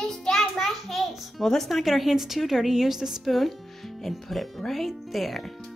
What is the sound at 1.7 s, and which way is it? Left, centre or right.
A woman's voice, centre.